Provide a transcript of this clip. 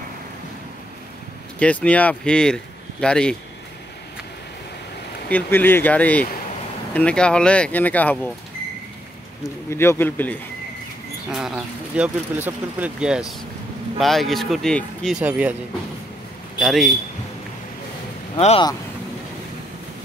Gas নিয়া ভিৰ, গাড়ী পিলপিলি গাড়ী, এনেকা হ'লে কেনেকা হ'ব? ভিডিঅ' পিলপিলি, ভিডিঅ' পিলপিলি, চব পিলপিলিত gas, bike, scooty, কি চাবি আজি গাড়ী। অঁ।